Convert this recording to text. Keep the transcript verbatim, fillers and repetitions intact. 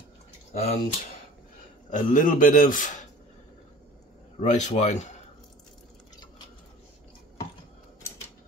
And a little bit of rice wine.